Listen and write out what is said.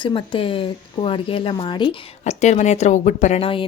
ಮತ್ತು ಅಡುಗೆ ಎಲ್ಲ ಮಾಡಿ ಅತ್ತೆಯವ್ರ ಮನೆ ಹತ್ರ ಹೋಗ್ಬಿಟ್ಟು ಬರೋಣ.